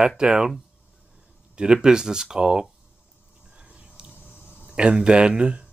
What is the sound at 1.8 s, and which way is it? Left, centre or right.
Speech, centre.